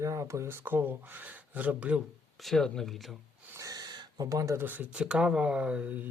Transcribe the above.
Я обов'язково зроблю ще одне відео. Бо банда досить цікава.